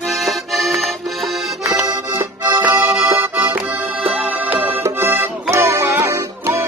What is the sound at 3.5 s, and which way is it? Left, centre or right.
Music, right.